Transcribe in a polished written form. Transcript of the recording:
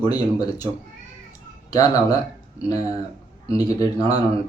கோடி 80 லட்சம். கேரளாவில் இன்றைக்கி டேட் நாலாவது நாள்.